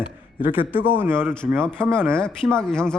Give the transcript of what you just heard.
이렇게 뜨거운 열을 주면 표면에 피막이 형성.